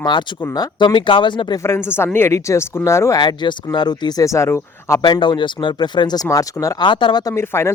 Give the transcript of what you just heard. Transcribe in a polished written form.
మార్చుకున్నా. So మీకు కావాల్సిన preferences అన్ని ఎడిట్ చేసుకున్నారు, యాడ్ చేసుకున్నారు, తీసేశారు, up and down చేసుకున్నారు, ప్రిఫరెన్సెస్ మార్చుకున్నారు. ఆ తర్వాత మీరు ఫైనల్